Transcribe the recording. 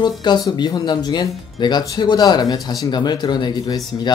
트롯 가수 미혼남 중엔 내가 최고다 라며 자신감을 드러내기도 했습니다.